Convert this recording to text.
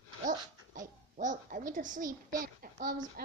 Well, I went to sleep. Then I